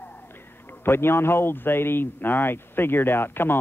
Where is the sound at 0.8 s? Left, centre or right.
Left.